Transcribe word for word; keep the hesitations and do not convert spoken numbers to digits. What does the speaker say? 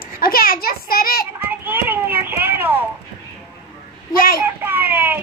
Okay, I just said it. I'm eating your channel. Yeah.